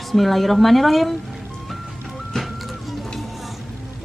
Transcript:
Bismillahirrohmanirrohim.